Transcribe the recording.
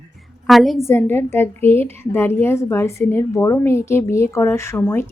Alexander the great Darius বার্সিনের বড় মেয়েকে বিয়ে করার সময়।